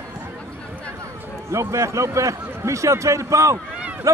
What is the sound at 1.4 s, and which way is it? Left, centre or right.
Speech, right.